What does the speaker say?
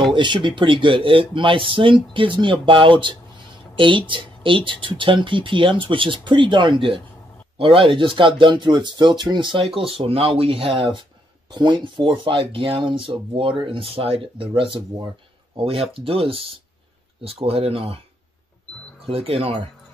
So it should be pretty good. My sink gives me about 8 to 10 ppms, which is pretty darn good. All right, it just got done through its filtering cycle. So now we have 0.45 gallons of water inside the reservoir. All we have to do is just go ahead and click in our